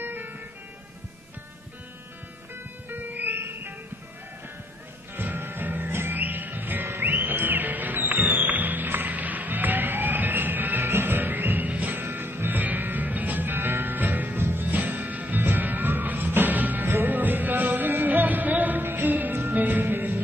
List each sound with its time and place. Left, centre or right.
0.0 s vehicle: right
2.9 s music: right
3.3 s music: right
5.1 s music: right